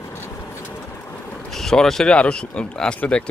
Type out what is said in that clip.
সরাসরি আরও আসলে দেখতে।